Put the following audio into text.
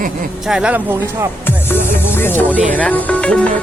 ใช่แล้วลำโพงที่ชอบ ลำโพงนี้ โอ้โหนี่เห็นไหม คุ้มเลย